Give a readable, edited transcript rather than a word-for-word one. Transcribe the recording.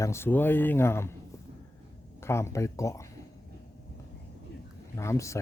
อย่างสวยงาม ข้ามไปเกาะ น้ำใส